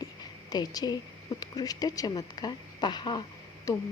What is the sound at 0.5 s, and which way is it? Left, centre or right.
A woman's voice, centre.